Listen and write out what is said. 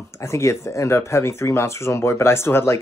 I think he ended up having 3 monsters on board, but I still had like